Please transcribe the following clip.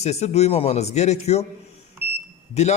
Sesi duymamanız gerekiyor.